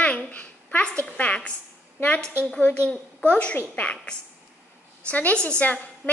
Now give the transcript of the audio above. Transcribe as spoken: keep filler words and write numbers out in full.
Plastic bags, not including grocery bags. So this is a